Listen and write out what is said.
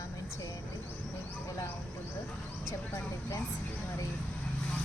Comment చేయండి, మీకు ఎలా ఉంటుందో చెప్పండి ఫ్రెండ్స్. మరి.